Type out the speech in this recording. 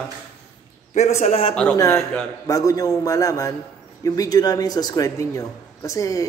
Pero sa lahat muna, bago nyo malaman, yung video namin, subscribe ninyo. Kasi